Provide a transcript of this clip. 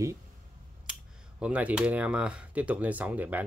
Hôm nay thì bên em tiếp tục lên sóng để bán.